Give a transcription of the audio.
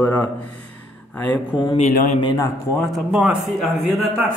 Ó. Aí com 1,5 milhão na conta. Bom, a vida tá